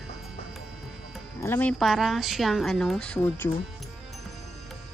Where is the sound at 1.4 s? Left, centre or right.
Centre.